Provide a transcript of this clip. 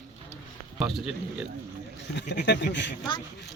First chit నీకే.